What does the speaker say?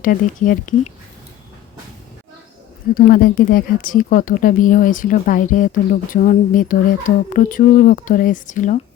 দেখি আর কি। তো তোমাদেরকে দেখাচ্ছি কতটা ভিড় হয়েছিল। বাইরে এত লোকজন, ভেতরে তো প্রচুর ভক্তরা এসেছিল।